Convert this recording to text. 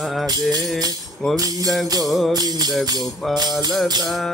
Radhe Govinda Govinda Gopala.